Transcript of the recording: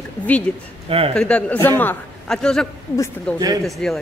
Видит, когда замах, а ты должна быстро должен это сделать.